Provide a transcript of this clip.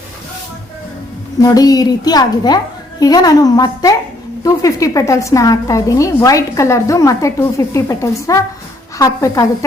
ನೋಡಿ, ಈ ರೀತಿ ಆಗಿದೆ. ಈಗ ನಾನು ಮತ್ತೆ 250 ಪೆಟಲ್ಸ್ನ ಹಾಕ್ತಾ ಇದ್ದೀನಿ. ವೈಟ್ ಕಲರ್ದು ಮತ್ತೆ 250 ಪೆಟಲ್ಸ್ನ ಹಾಕಬೇಕಾಗುತ್ತೆ.